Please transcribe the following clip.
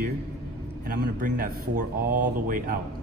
Here, and I'm going to bring that 4 all the way out.